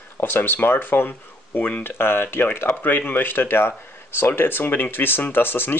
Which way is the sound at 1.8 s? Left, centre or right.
Left.